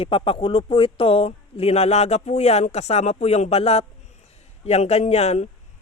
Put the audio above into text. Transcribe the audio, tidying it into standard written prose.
Ipapakulo po ito, linalaga po yan, kasama po yung balat, yung ganyan.